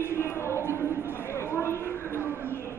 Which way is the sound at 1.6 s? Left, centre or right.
Left.